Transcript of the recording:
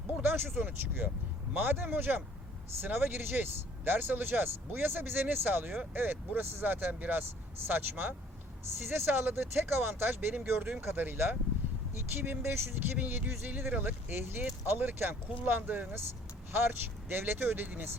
Buradan şu sonuç çıkıyor. Madem hocam sınava gireceğiz, ders alacağız. Bu yasa bize ne sağlıyor? Evet, burası zaten biraz saçma. Size sağladığı tek avantaj benim gördüğüm kadarıyla 2500-2750 liralık ehliyet alırken kullandığınız harç, devlete ödediğiniz.